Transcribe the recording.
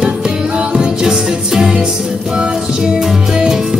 Nothing wrong with just a taste of what you paid.